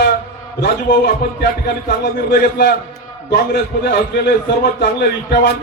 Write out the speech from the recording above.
राजूभाऊ, आपण त्या ठिकाणी चांगला निर्णय घेतला. काँग्रेसमध्ये असलेले सर्व चांगले निष्ठावान.